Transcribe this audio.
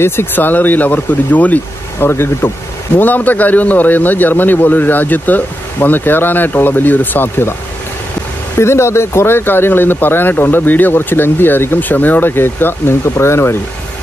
Basic സാലറിയിൽ അവർക്കൊരു ജോലി അവർക്ക് കിട്ടും. മൂന്നാമത്തെ കാര്യമെന്ന് പറയുന്നത് ജർമ്മനി പോലൊരു രാജ്യത്ത് വന്ന് കയറാനായിട്ടുള്ള വലിയൊരു സാധ്യത. ഇതിന്റെ അകത്ത് കുറേ കാര്യങ്ങൾ ഇന്ന് പറയാനായിട്ടുണ്ട്. വീഡിയോ കുറച്ച് ലെങ്തി ആയിരിക്കും, ക്ഷമയോടെ കേൾക്കുക, നിങ്ങൾക്ക് പ്രയോജനമായിരിക്കും.